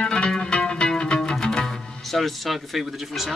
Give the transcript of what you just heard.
Solo to Tiger Feet with a different sound.